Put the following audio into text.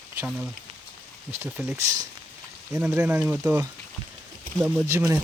Channel Mister Felix. ಏನಂದರೆ, ನಾನಿವತ್ತು ನಮ್ಮ ಅಜ್ಜಿ ಮನೆ.